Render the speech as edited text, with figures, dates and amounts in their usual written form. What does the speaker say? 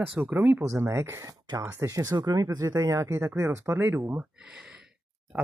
Na soukromý pozemek, částečně soukromý, protože tady je nějaký takový rozpadlý dům. A